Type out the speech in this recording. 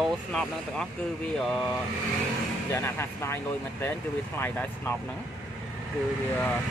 ស្នប់ហ្នឹងទាំងអស់គឺវាលក្ខណៈថាស្ដាយលុយមែនទែនគឺវាថ្លៃដែរស្នប់ហ្នឹងគឺវា។